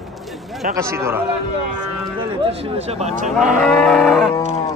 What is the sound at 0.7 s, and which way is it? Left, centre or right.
Speech, centre.